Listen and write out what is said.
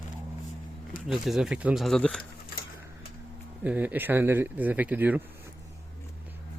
Şurada dezenfektanımızı hazırladık. Eşhaneleri dezenfekte ediyorum.